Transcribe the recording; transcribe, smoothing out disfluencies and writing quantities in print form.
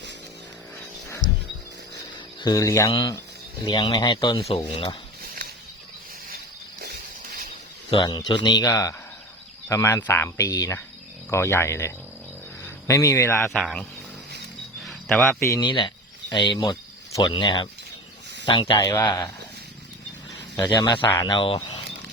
คือเลี้ยงไม่ให้ต้นสูงเนาะ ส่วนชุดนี้ก็ ประมาณ3 ปีนะกอใหญ่เลย ไม่มีเวลาสาง แต่ว่าปีนี้แหละ ไอ้หมดฝนเนี่ยครับ ตั้งใจว่า เดี๋ยวจะมาสานเอา